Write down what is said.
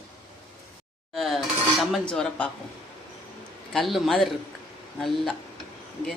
கம்மஞ்சோறை பார்ப்போம். கல் மாதிரி இருக்குது நல்லா. இங்கே.